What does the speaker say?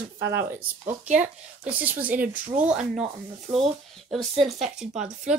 Fell out its book yet, because this was in a drawer and not on the floor. It was still affected by the flood.